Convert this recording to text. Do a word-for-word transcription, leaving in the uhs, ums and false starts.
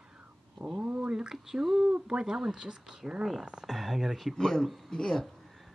Oh, look at you. Boy, that one's just curious. I gotta keep putting. Here, here.